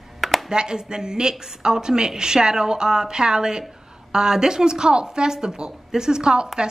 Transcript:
That is the NYX Ultimate Shadow Palette. This one's called Festival. This is called